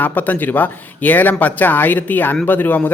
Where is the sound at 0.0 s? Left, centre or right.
Left.